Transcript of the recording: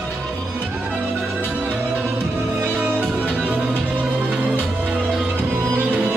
(no speech)